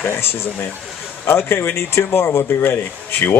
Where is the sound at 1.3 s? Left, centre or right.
Left.